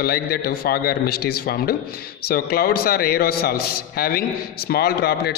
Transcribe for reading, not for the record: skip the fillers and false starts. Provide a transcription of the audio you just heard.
Like that, fog or mist is formed. So clouds are aerosols having small droplets.